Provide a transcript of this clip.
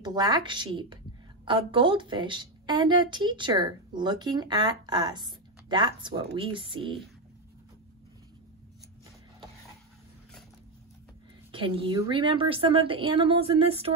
Black sheep, a goldfish, and a teacher looking at us. That's what we see. Can you remember some of the animals in this story?